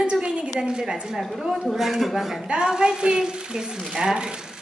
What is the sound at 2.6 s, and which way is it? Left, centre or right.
Speech, right.